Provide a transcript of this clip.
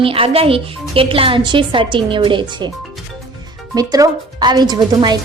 આગાહી કેટલા અંશે સાચી નીવડે છે. મિત્રો, આવી જ વધુ માહિતી.